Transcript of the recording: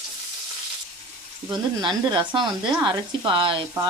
இப்போ வந்து நண்டு ரசம் வந்து அரைச்சி.